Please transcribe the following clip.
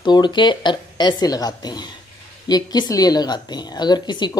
तोड़ के और ऐसे लगाते हैं। ये किस लिए लगाते हैं? अगर किसी को।